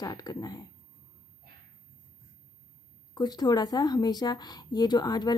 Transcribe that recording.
Start करना है। कुछ थोड़ा सा हमेशा ये जो आज वाला।